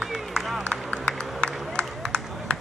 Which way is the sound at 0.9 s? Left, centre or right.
Centre.